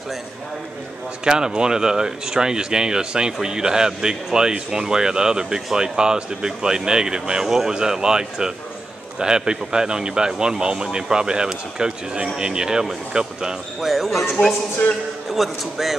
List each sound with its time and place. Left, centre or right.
1.2 s speech: centre
13.7 s a man's voice: centre
15.3 s a man's voice: centre